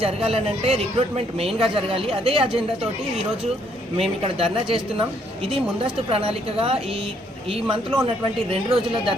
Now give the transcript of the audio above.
జరగాలని అంటే రిక్రూట్మెంట్ మెయిన్గా జరగాలి. అదే అజెండాతోటి ఈరోజు మేము ఇక్కడ ధర్నా చేస్తున్నాం. ఇది ముందస్తు ప్రణాళికగా ఈ మంత్లో ఉన్నటువంటి 2 రోజుల ధర్నా.